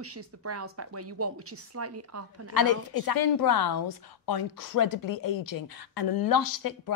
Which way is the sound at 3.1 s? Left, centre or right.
Left.